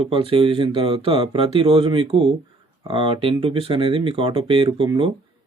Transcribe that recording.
రూపాయలు సేవ్ చేసిన తర్వాత ప్రతిరోజు మీకు 10 రూపీస్ అనేది మీకు ఆటోపే రూపంలో.